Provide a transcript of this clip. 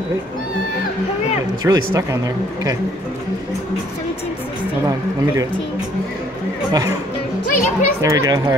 Wait. Hurry up. Okay, it's really stuck on there. Okay. 17, 16. Hold on. Let me do it. 15, 14, 13. Wait, you pressed There we go. All right.